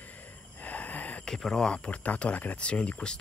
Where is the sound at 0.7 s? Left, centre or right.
Centre.